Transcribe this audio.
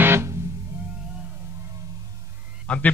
Ante.